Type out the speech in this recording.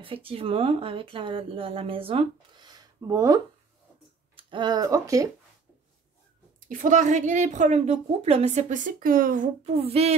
Effectivement, avec la maison. Bon. Ok. Il faudra régler les problèmes de couple, mais c'est possible que vous pouvez